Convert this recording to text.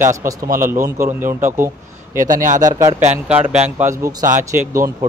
आसपास तुम्हाला लोन करून देऊन टाकू. येताना आधार card, pan card, bank passbook, 6 check, दोन फोटो.